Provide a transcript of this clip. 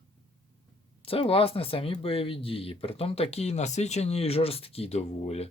Це, власне, самі бойові дії, притом такі насичені і жорсткі доволі.